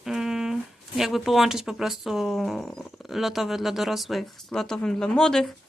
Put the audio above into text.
Jakby połączyć po prostu lotowy dla dorosłych z lotowym dla młodych.